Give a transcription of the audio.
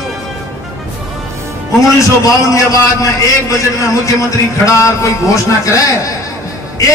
1952 के बाद में एक बजट में मुख्यमंत्री खड़ा और कोई घोषणा करे।